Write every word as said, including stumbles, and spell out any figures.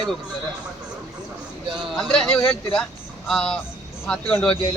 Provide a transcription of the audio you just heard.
ಹೇಗೆ ಹೋಗುದು ಸರ್? ಈಗ ಅಂದ್ರೆ ನೀವು ಹೇಳ್ತೀರಾ, ಆ, ಹತ್ಕೊಂಡು ಹೋಗಿ.